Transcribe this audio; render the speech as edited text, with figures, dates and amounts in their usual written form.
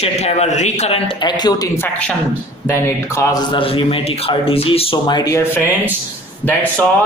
Have a recurrent acute infection, then it causes the rheumatic heart disease. So my dear friends, that's all.